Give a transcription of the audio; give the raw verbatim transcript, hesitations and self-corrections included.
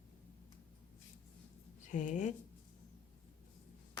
셋.